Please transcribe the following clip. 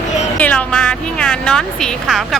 เรามาที่งานน้อนสีขาวกับ